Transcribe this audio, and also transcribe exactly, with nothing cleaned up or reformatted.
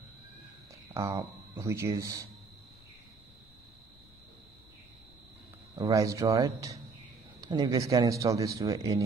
uh, which is RiceDroid, and you guys can install this to any.